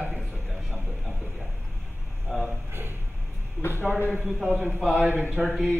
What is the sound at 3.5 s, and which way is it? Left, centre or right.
Speech, left.